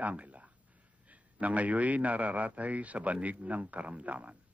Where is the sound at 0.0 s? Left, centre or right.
Right.